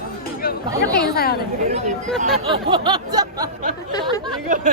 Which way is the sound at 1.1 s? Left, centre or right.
Left.